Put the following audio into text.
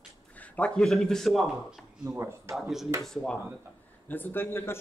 Tak, jeżeli wysyłamy oczywiście. No właśnie. Tak, jeżeli wysyłamy. Ale tak. Więc tutaj jakaś